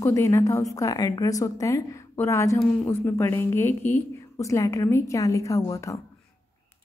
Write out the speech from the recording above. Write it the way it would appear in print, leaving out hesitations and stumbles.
को देना था उसका एड्रेस होता है। और आज हम उसमें पढ़ेंगे कि उस लेटर में क्या लिखा हुआ था।